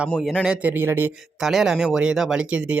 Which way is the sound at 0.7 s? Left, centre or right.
Right.